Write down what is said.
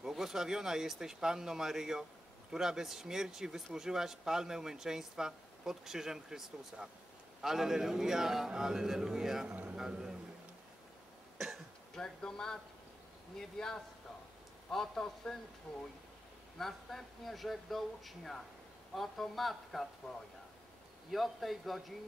Błogosławiona jesteś, Panno Maryjo, która bez śmierci wysłużyłaś palmę męczeństwa pod krzyżem Chrystusa. Alleluja, alleluja, alleluja. Rzekł do matki: niewiasto, oto syn twój. Następnie rzekł do ucznia: oto matka twoja. I od tej godziny